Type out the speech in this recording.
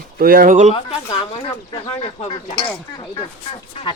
তৈয়াৰ হৈ গ'ল।